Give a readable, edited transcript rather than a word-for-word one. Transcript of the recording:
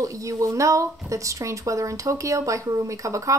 You will know that Strange Weather in Tokyo by Harumi Kawakami.